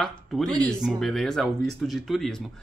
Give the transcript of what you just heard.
Turismo, beleza? É o visto de turismo.